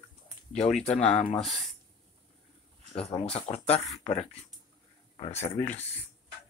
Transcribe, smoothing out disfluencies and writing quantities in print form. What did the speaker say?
Ya ahorita nada más las vamos a cortar para servirlas.